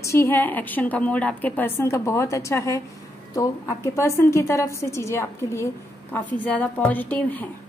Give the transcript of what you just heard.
अच्छी है, एक्शन का मोड आपके पर्सन का बहुत अच्छा है, तो आपके पर्सन की तरफ से चीज़ें आपके लिए काफ़ी ज़्यादा पॉजिटिव हैं।